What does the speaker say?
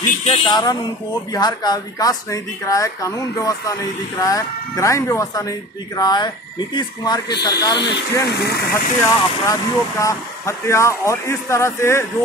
जिसके कारण उनको बिहार का विकास नहीं दिख रहा है, कानून व्यवस्था नहीं दिख रहा है, क्राइम व्यवस्था नहीं दिख रहा है। नीतीश कुमार के सरकार में चेन लूट, हत्या, अपराधियों का हत्या और इस तरह से जो।